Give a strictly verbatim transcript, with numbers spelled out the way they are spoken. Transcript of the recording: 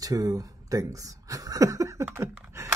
Two things.